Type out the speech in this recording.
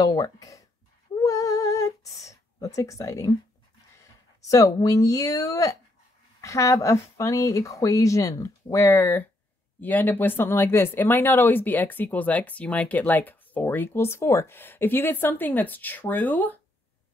Work. What? That's exciting. So when you have a funny equation where you end up with something like this, it might not always be x equals x. You might get like 4 equals 4. If you get something that's true,